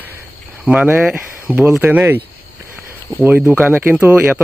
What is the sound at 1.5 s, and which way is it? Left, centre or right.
Speech, right.